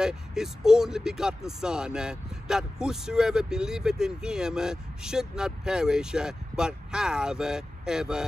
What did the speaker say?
his only begotten Son, that whosoever believeth in him should not perish, but have